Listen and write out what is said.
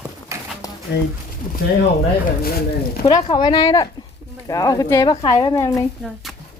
ไอ้ใช้ห้องได้แบบนั้นเลย คุณได้เข้าไว้ในแล้ว ก็เอากุญแจมาขายไว้แม่งนี่